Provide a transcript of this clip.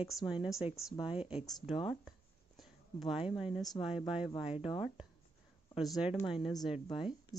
X minus x by x dot, y minus y by y dot और z minus z by।